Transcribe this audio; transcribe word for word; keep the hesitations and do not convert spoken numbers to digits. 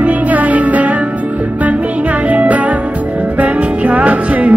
ไม่ง่ายอย่างนั้นมันไม่ง่ายอย่างนั้นเป็นแค่ที่